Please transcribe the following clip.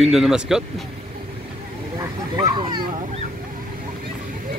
Une de nos mascottes.